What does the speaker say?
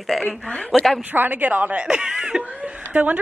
Wait, what? Like I'm trying to get on it. What? I wonder